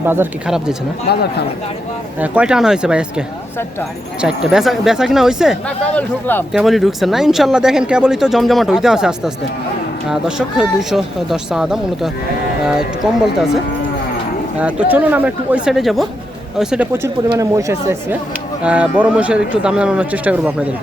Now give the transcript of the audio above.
বাজার কি খারাপ যাচ্ছে না? বাজার খারাপ। কয়টা আনা হয়েছে ভাই আজকে? চারটা। চারটা। বেচা বেচা কিনা হয়েছে? না, কেবল ঢুকলাম। কেবলই ঢুকছেন না? ইনশাল্লাহ দেখেন কেবলই তো জমজমাট হইতে আছে আস্তে আস্তে। দর্শক 210 চাওয়া দাম, মূলত একটু কম বলতে আছে। তো চলুন আমরা একটু ওই সাইডে যাব। ওই সাইডে প্রচুর পরিমাণে মহিষ আসছে আজকে। বড় মহিষের একটু দাম জানানোর চেষ্টা করবো আপনাদেরকে।